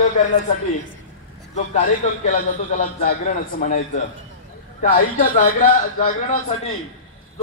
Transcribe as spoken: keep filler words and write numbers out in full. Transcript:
करण्यासाठी जो कार्यक्रम केला जातो त्याला जागरण असं म्हणायचं. त्या आईच्या जागरा जागरणासाठी.